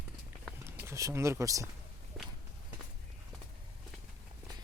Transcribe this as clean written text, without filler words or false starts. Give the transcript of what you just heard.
খুব সুন্দর করছে।